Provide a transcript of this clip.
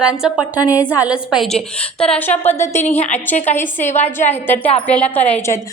पठण हे झालंच पाहिजे. तर अशा पद्धतीने हे आजचे काही सेवा ज्या आहेत तर त्या आपल्याला करायच्या आहेत.